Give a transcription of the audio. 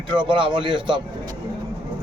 లోపల అమలు చేస్తాం.